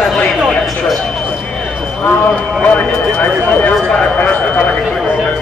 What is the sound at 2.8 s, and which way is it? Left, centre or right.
Speech, left.